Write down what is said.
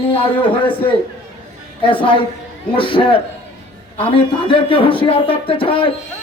আয়ু হয়েছে এসআই মুর্শেদ, আমি তাদেরকে হুঁশিয়ার করতে চাই।